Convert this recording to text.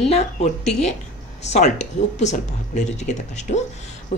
ಎಲ್ಲ ಒಟ್ಟಿಗೆ ಸಾಲ್ಟ್, ಉಪ್ಪು ಸ್ವಲ್ಪ ಹಾಕ್ಕೊಳ್ಳಿ ರುಚಿಗೆ ತಕ್ಕಷ್ಟು.